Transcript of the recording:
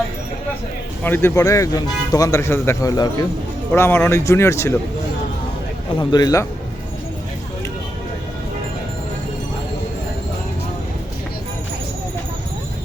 অনেকদিন পরে একজন দোকানদারের সাথে দেখা হলো আর কি। ওরা আমার অনেক জুনিয়র ছিল, আলহামদুলিল্লাহ।